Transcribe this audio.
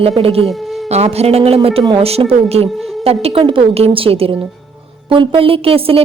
കൊല്ലപ്പെടുകയും ആഭരണങ്ങളും മറ്റും മോഷണം പോവുകയും തട്ടിക്കൊണ്ടു പോവുകയും ചെയ്തിരുന്നു. പുൽപ്പള്ളി കേസിലെ